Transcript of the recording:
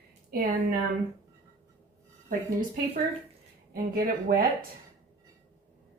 In like newspaper and get it wet.